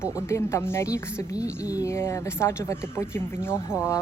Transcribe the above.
Один там на рік собі і висаджувати потім в нього.